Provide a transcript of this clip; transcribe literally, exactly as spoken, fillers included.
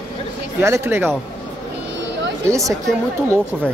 E olha que legal. Esse aqui é muito louco, velho.